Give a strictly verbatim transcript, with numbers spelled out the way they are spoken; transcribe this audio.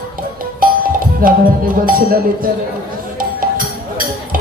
রাধারানী বলছে, ললিতা রে।